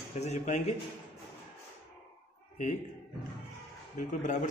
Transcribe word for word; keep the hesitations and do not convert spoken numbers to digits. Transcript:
कैसे चिपकाएंगे, एक बिल्कुल बराबर।